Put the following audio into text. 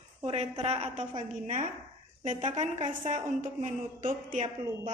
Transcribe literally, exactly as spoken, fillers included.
uretra atau vagina. Letakkan kasa untuk menutup tiap lubang.